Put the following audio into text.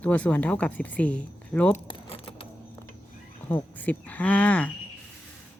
ตัวส่วนเท่ากับ 14 ลบ 65